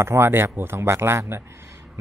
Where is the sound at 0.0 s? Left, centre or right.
Right.